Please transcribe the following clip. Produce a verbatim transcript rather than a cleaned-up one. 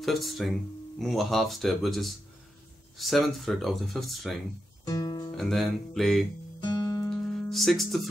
Fifth string, move a half step, which is seventh fret of the fifth string, and then play sixth